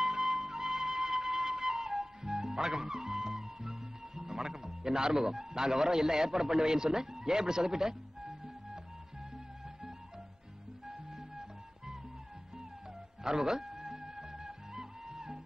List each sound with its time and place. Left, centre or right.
0.0 s music: centre
5.2 s a man's voice: centre
10.9 s music: centre
13.2 s music: centre